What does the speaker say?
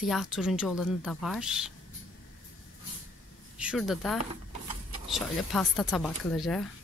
Siyah turuncu olanı da var. Şurada da şöyle pasta tabakları.